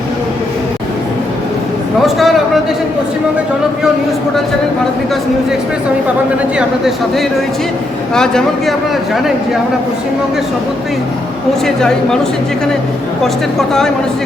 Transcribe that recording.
নমস্কার, আপনারা দেখছেন পশ্চিমবঙ্গের জনপ্রিয় news portal channel Bharat Bikash news express. আমি পাপন ব্যানার্জি আপনাদের সাথেই রয়েছি। আর যেমন কি আপনারা জানেন যে আমরা পশ্চিমবঙ্গের সর্বত্রই পৌঁছে যাই, মানুষের যেখানে কষ্টের কথা হয়, মানুষের।